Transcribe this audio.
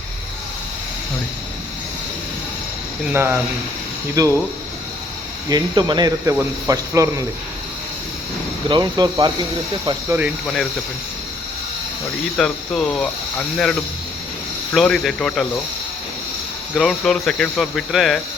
ನೋಡಿ, ಇನ್ನು ಇದು ಎಂಟು ಮನೆ ಇರುತ್ತೆ ಒಂದು ಫಸ್ಟ್ ಫ್ಲೋರ್ನಲ್ಲಿ. Ground floor parking ಇರುತ್ತೆ, ಫಸ್ಟ್ ಫ್ಲೋರ್ ಎಂಟು ಮನೆ ಇರುತ್ತೆ ಫ್ರೆಂಡ್ಸ್. ನೋಡಿ, ಈ ಥರದ್ದು 12 ಫ್ಲೋರ್ ಇದೆ total. Ground floor, second floor ಬಿಟ್ಟರೆ.